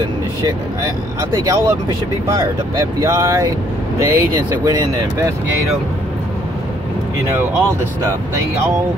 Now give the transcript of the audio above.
And the shit. I think all of them should be fired. The FBI, the agents that went in to investigate them, you know, all this stuff. They all